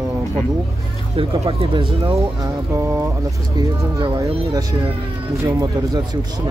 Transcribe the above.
podłóg, tylko pachnie benzyną, bo one wszystkie jeżdżą, działają, nie da się Muzeum Motoryzacji utrzymać.